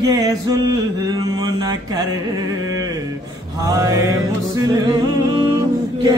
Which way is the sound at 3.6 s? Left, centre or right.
Centre.